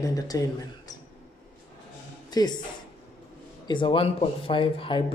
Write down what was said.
Entertainment. This is a 1.5 hybrid.